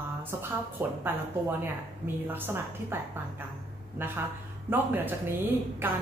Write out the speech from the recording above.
สภาพขนแต่ละตัวเนี่ยมีลักษณะที่แตกต่างกันนะคะ นอกเหนือจากนี้การ